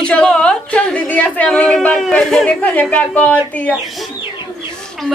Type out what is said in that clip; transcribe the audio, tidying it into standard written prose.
चल चल दीदिया से हमनी के बात कर ले, देखो जे का कहती है।